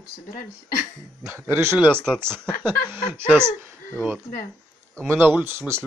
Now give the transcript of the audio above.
Собирались. Решили остаться. Сейчас вот. Да. Мы на улицу, в смысле.